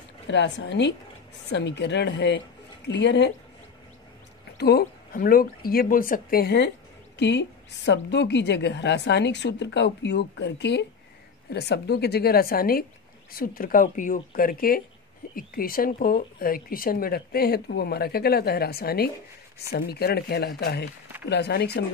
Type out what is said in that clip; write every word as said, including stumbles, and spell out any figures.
रासायनिक समीकरण है। क्लियर है? तो हम लोग ये बोल सकते हैं कि शब्दों की जगह रासायनिक सूत्र का उपयोग करके, शब्दों की जगह रासायनिक सूत्र का उपयोग करके इक्वेशन को इक्वेशन में रखते हैं तो वो हमारा क्या कहलाता है? रासायनिक समीकरण कहलाता है। तो रासायनिक समीकरण।